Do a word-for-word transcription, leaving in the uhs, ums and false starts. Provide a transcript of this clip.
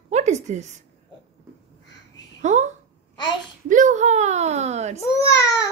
What is this? Huh? Blue horse.